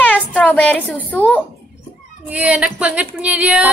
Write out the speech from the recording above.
Strawberry susu. Iya, enak banget punya dia.